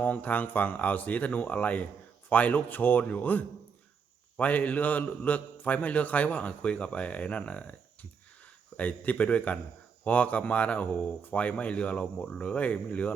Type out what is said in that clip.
องทางฝั่งอ่าวศรีธนูอะไร ไฟลุกโชนอยู่เอ้ย ไฟเรือไฟไม่เรือใครวะคุยกับไอ้นั่น ไอ้ที่ไปด้วยกัน พอกลับมานะโอ้โหไฟไหม้เรือเราหมดเลยไม่เหลือ